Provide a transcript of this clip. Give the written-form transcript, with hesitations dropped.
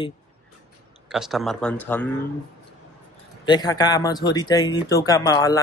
Customer पनि छन्। रेखाका आमा छोरी चाहिँ चौकामा हल्ला।